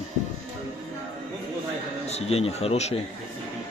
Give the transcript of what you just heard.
Сиденья хорошие.